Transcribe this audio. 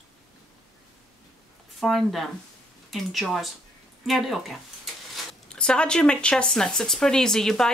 Find them in jars. Yeah, they're okay. So how do you make chestnuts? It's pretty easy. You buy